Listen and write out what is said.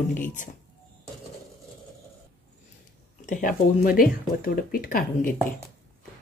घ्यायचं. तर ह्या बाउलमध्ये हवं थोडं पीठ काढून घेते.